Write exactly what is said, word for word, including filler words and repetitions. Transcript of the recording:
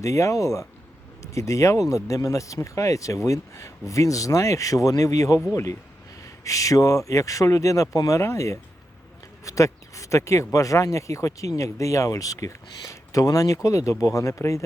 Диявола, і диявол над ними насміхається. Він, він знає, що вони в його волі. Що якщо людина помирає в, так, в таких бажаннях і хотіннях диявольських, то вона ніколи до Бога не прийде.